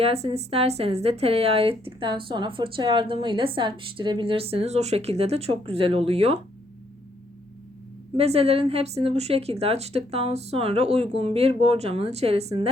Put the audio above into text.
Gelsin isterseniz de tereyağı erittikten sonra fırça yardımıyla serpiştirebilirsiniz. O şekilde de çok güzel oluyor. Bezelerin hepsini bu şekilde açtıktan sonra uygun bir borcamın içerisinde.